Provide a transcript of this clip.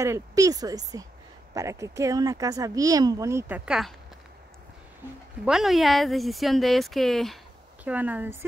El piso, dice, para que quede una casa bien bonita acá. Bueno, ya es decisión de ellos que van a decir.